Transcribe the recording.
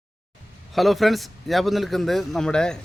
hello friends, ഞാൻ ഇപ്പോൾ നിൽക്കുന്നത് നമ്മുടെ